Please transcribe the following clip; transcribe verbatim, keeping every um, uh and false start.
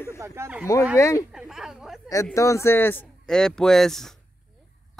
Muy bien. Entonces, eh, pues.